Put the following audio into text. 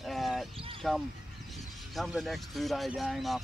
Come the next 2-day game after.